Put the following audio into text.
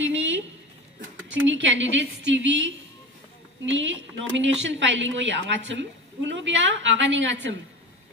Chingni candidate Stevie-ni nomination filing-o re·angachim. Uno bia aganengachim.